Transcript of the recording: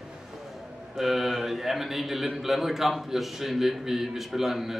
Ja, men egentlig lidt en blandet kamp. Jeg synes egentlig ikke, vi spiller en